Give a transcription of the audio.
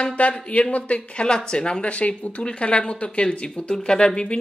তার ইয়ের মধ্যে খেলাচ্ছেন, আমরা সেই পুতুল খেলার মতো খেলছি। পুতুল খেলার বিভিন্ন।